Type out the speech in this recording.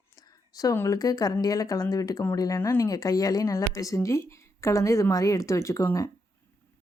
So உங்களுக்கு கரண்டியால் கலந்து விட்டுக்க முடியலன்னா நீங்கள் கையாலேயே நல்லா பிசைஞ்சு கலந்து இது மாதிரி எடுத்து வச்சுக்கோங்க.